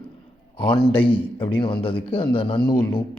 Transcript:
ஆண்டை அப்படின்னு வந்ததுக்கு அந்த நன்னூல்.